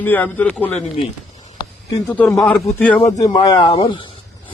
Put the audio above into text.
আমি তোরে কোলে নিনি, কিন্তু তোর মার প্রতি আমার যে মায়া, আমার।